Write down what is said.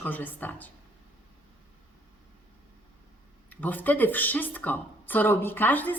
Korzystać. Bo wtedy wszystko, co robi każdy